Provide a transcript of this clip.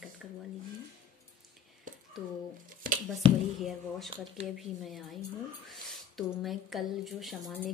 Cut करवा ली हूँ। तो बस वही हेयर वॉश करके अभी मैं आई हूँ। तो मैं कल जो सामान ले।